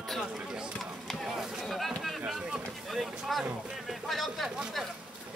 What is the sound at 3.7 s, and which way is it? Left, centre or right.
Music, centre.